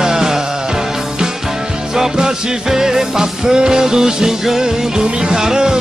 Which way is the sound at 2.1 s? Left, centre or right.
Right.